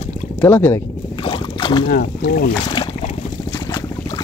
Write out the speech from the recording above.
Tilapia নাকি? না, পোনা।